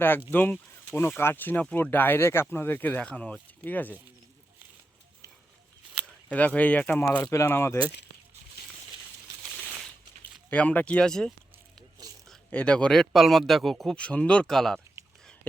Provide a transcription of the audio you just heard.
একদম কোনো কাটছি না, পুরো ডাইরেক্ট আপনাদেরকে দেখানো হচ্ছে, ঠিক আছে? এ দেখো, এই একটা মাদার প্ল্যান আমাদের। এই আমটা কি আছে? এই দেখো রেড পালমার, দেখো খুব সুন্দর কালার।